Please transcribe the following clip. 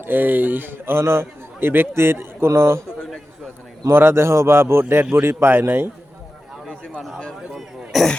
এই এখনো এই ব্যক্তির কোনো মরদেহ বা ডেড বডি পায় নাই।